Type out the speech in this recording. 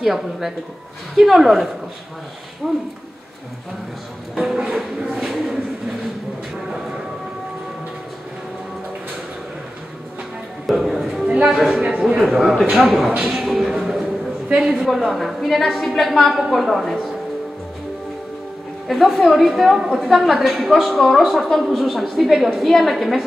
Όπως βλέπετε. Και είναι ολόλευκος. Ελάτε σιγά σιγά. Ούτε καν τον ακούσω. Θέλει την κολόνα. Είναι ένα σύμπλεγμα από κολόνες. Εδώ θεωρείται ότι ήταν ο λατρευτικός χώρος αυτών που ζούσαν στην περιοχή αλλά και μέσα.